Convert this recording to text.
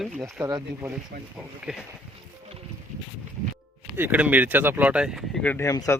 जास्त रात पडेल. ओके. इकडे मिरच्याचा प्लॉट आहे, इकडे ढेमसा.